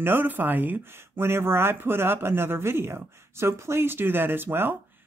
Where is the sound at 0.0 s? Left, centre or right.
Right.